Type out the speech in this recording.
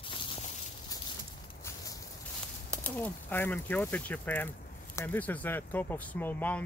Hello, I'm in Kyoto, Japan, and this is the top of small mountain.